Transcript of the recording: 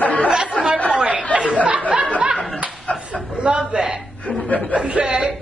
That's my point. Love that. Okay?